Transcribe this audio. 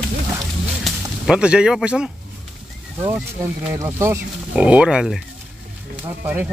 ¿Cuántas ya lleva, paisano? Dos entre los dos. Órale. Pareja.